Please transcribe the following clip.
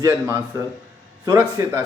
माणसं सुरक्षित.